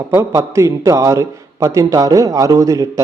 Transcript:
அப்போ 10 into 6, 10 into 6 60 litre.